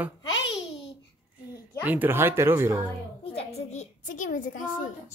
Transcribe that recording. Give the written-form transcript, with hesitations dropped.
はい。イントロ入ってるビロ。見た、次。次難しい。